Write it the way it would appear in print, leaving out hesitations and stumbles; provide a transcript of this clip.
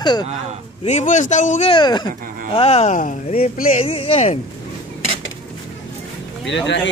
Reverse tahu ke? Ha, ni pelik sikit kan? Bila terakhir.